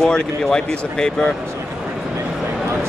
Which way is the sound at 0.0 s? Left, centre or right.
Centre.